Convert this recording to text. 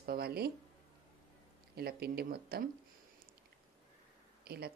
ఇలా పిండి మొత్తం ఇలా.